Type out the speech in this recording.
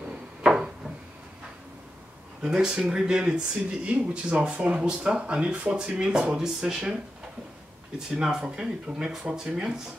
The next ingredient is CDE, which is our foam booster. I need 40 mils for this session. It's enough, okay? It will make 40 mils.